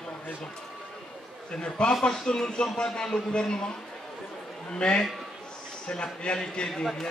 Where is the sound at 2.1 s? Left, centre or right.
Centre.